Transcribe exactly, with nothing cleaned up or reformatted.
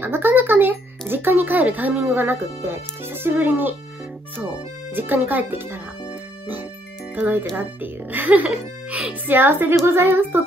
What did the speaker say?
なかなかね、実家に帰るタイミングがなくって、ちょっと久しぶりに、そう、実家に帰ってきたら、ね、届いてたっていう。幸せでございます。と。